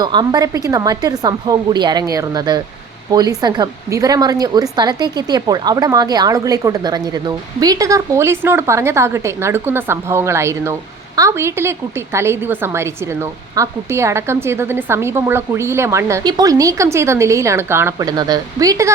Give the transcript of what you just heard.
അമ്പരപ്പിക്കുന്ന മറ്റൊരു സംഭവം കൂടി അരങ്ങേറുന്നത്. പോലീസ് സംഘം വിവരമറിഞ്ഞ് ഒരു സ്ഥലത്തേക്കെത്തിയപ്പോൾ അവിടമാകെ ആളുകളെ കൊണ്ട് നിറഞ്ഞിരുന്നു. വീട്ടുകാർ പോലീസിനോട് പറഞ്ഞതാകട്ടെ നടുക്കുന്ന സംഭവങ്ങളായിരുന്നു. ആ വീട്ടിലെ കുട്ടി തലേ ദിവസം മരിച്ചിരുന്നു. ആ കുട്ടിയെ അടക്കം ചെയ്തതിന് സമീപമുള്ള കുഴിയിലെ മണ്ണ് ഇപ്പോൾ നീക്കം ചെയ്ത നിലയിലാണ് കാണപ്പെടുന്നത്. വീട്ടുകാർ